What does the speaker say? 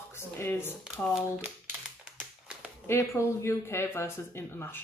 Is called April UK versus International.